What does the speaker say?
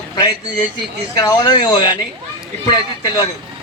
ప్రయత్నం చేసి తీసుకురావాలో ఏమో కానీ ఇప్పుడైతే తెలియదు.